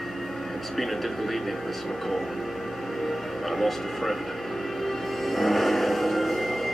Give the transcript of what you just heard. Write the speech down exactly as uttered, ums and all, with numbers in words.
It's been a difficult evening, Miss McCall. I lost a friend.